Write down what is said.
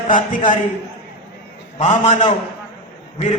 क्रांतिकारी महामानव वीर.